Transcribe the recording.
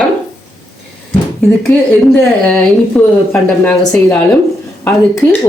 இதுக்கு எந்த இனிப்பு பண்டம் நாங்கள் செய்தாலும் அதுக்கு.